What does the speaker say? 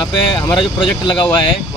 यहाँ पे हमारा जो प्रोजेक्ट लगा हुआ है।